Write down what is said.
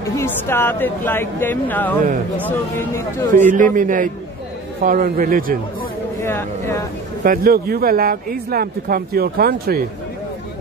He started like them now, so we need to eliminate foreign religions. Yeah. But look, you've allowed Islam to come to your country.